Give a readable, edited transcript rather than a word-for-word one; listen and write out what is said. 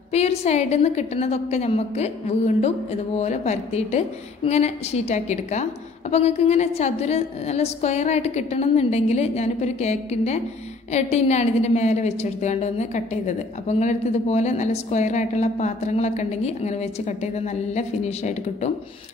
അപ്പോൾ ഈ ഒരു സൈഡിൽ നിന്ന് കിട്ടുന്നതൊക്കെ നമുക്ക് വീണ്ടും ഇതുപോലെ പരത്തിയിട്ട് ഇങ്ങനെ ഷീറ്റാക്കി എടുക്കാം. അപ്പോൾ നിങ്ങൾക്ക് ഇങ്ങനെ ചതുര നല്ല സ്ക്വയറായിട്ട് കിട്ടണമെന്നുണ്ടെങ്കിൽ ഞാനിപ്പോൾ ഒരു കേക്കിന്റെ ടിന്നാണ് ഇതിന്റെ മേലെ വെച്ചെടുത്ത് കണ്ടൊന്ന് കട്ട് ചെയ്തത്. അപ്പോൾ നിങ്ങളടുത്ത് ഇതുപോലെ നല്ല സ്ക്വയറായിട്ടുള്ള പാത്രങ്ങളൊക്കെ ഉണ്ടെങ്കിൽ അങ്ങനെ വെച്ച് കട്ട് ചെയ്താൽ നല്ല ഫിനിഷായിട്ട് കിട്ടും.